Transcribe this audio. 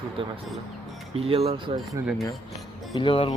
Burada mesela. Bilyalar sayesinde dönüyor. Bilyalar.